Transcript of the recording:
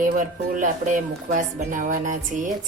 Flavourful આપણે મુખવાસ બનાવવાના છીએ.